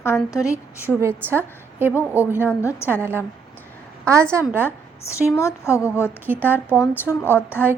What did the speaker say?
আন্তরিক শুভেচ্ছা এবং অভিনন্দন জানালাম। আজ আমরা শ্রীমদ্ ভগবদ্গীতার পঞ্চম অধ্যায়।